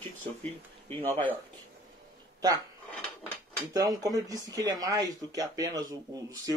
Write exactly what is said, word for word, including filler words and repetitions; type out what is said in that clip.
Tito, seu filho, em Nova York. Tá. Então, como eu disse que ele é mais do que apenas o, o seu.